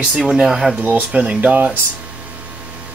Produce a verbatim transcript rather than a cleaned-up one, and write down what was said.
You see we now have the little spinning dots.